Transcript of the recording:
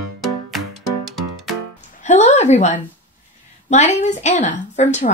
Hello everyone! My name is Anna from Toronto.